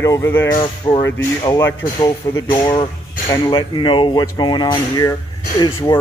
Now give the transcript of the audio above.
Over there for the electrical for the door and letting know what's going on here is where.